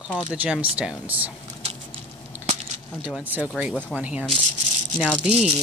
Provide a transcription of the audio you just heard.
Called the Jemstones. I'm doing so great with one hand. Now these.